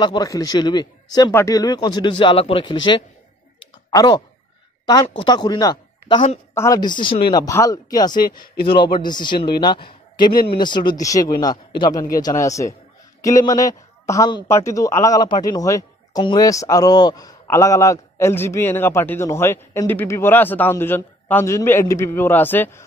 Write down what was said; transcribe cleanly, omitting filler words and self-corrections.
Alag para khelise hoile bi, same party hoile bi constituency alag para khelise. Aro tahan kotha kurina, tahan la decision loina bhal ki ase, etu la opor decision loina cabinet minister tu dishe koina etu apni khan ke janai ase. Kile mane tahan party tu alag alag party nohoi, Congress aro alag alag LJP eneka party tu nohoi, NDPP para ase tahan duijon, tahan duijon bi NDPP para ase.